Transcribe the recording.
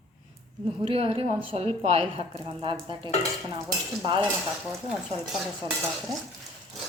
ಇದನ್ನ ಹುರಿಯೋರಿ ಒಂದು ಸ್ವಲ್ಪ ಆಯಿಲ್ ಹಾಕ್ರಿ, ಒಂದು ಅರ್ಧ ಟೇಬಲ್ ಸ್ಪೂನ್ ಆಗೋಷ್ಟು. ಭಾಳ ಏನಕ್ಕೆ ಹಾಕೋದು, ಒಂದು ಸ್ವಲ್ಪ ಅಂದ್ರೆ ಸ್ವಲ್ಪ ಹಾಕ್ರಿ.